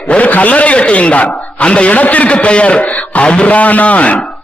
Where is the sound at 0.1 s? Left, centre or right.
Left.